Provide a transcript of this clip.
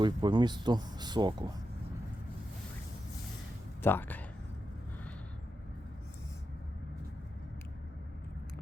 І по місту соку. Так.